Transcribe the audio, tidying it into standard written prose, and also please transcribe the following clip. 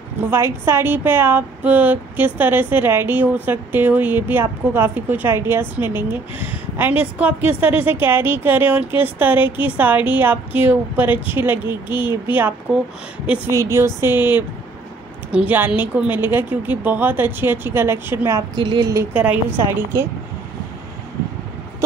White sari पे आप किस तरह से रेडी हो सकते हो, ये भी आपको काफ़ी कुछ आइडियाज़ मिलेंगे। एंड इसको आप किस तरह से कैरी करें और किस तरह की साड़ी आपके ऊपर अच्छी लगेगी, ये भी आपको इस वीडियो से जानने को मिलेगा, क्योंकि बहुत अच्छी अच्छी कलेक्शन मैं आपके लिए लेकर आई हूँ साड़ी के।